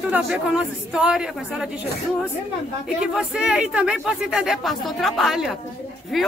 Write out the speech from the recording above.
Tudo a ver com a nossa história, com a história de Jesus. E que você aí também possa entender, pastor trabalha, viu?